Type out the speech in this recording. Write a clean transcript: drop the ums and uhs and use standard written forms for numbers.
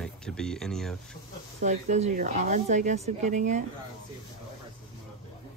It could be any of. So like those are your odds, I guess, of getting it.